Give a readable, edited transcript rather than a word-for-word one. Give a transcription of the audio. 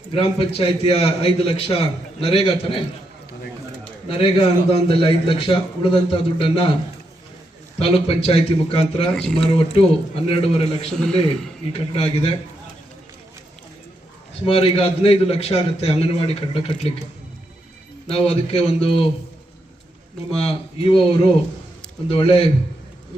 ಗ್ರಾಮ ಪಂಚಾಯಿತಿಯ 5 ಲಕ್ಷ ನರೇಗಾ ತಾನೆ, ನರೇಗಾ ಅನುದಾನದಲ್ಲಿ 5 ಲಕ್ಷ, ಉಳಿದಂಥ ದುಡ್ಡನ್ನು ತಾಲೂಕ್ ಪಂಚಾಯಿತಿ ಮುಖಾಂತರ ಸುಮಾರು ಒಟ್ಟು 12.5 ಲಕ್ಷದಲ್ಲಿ ಈ ಕಟ್ಟಡ ಆಗಿದೆ. ಸುಮಾರು ಈಗ 15 ಲಕ್ಷ ಆಗುತ್ತೆ ಅಂಗನವಾಡಿ ಕಟ್ಟಡ ಕಟ್ಟಲಿಕ್ಕೆ. ನಾವು ಅದಕ್ಕೆ ಒಂದು ನಮ್ಮ ಇಒ ಅವರು ಒಂದು ಒಳ್ಳೆ.